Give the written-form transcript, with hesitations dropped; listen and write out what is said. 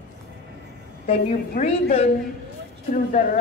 Then you breathe in through the